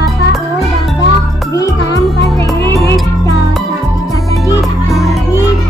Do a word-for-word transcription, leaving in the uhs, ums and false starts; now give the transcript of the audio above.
पापा और दादा भी काम कर रहे हैं। चाचा चाचा जी भी।